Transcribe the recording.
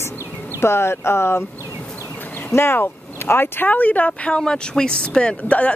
But now, I tallied up how much we spent.